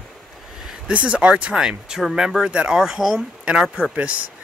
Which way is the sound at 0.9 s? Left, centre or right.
Centre.